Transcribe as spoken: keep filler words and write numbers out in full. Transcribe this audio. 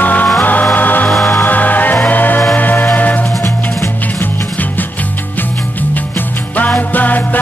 Bye, bye.